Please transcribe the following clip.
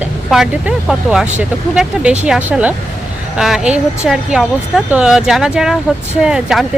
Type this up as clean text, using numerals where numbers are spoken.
পার ডেতে কত আসে, তো খুব একটা বেশি আসে না। এই হচ্ছে আর কি অবস্থা। তো যারা যারা হচ্ছে জানতে